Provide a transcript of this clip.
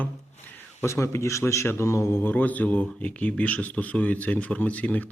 Ось ми підійшли ще до нового розділу, який більше стосується інформаційних.